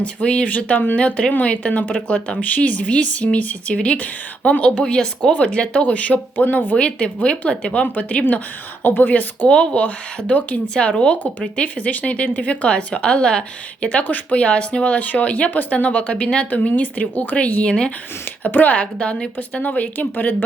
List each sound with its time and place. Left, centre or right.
0.0 s speech: left
0.9 s speech: left
6.3 s speech: left
6.7 s speech: left
9.5 s speech: left
14.0 s speech: left
18.4 s speech: left
18.8 s speech: left
19.6 s speech: left